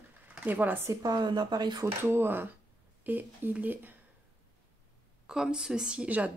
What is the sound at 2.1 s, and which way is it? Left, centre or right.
Speech, right.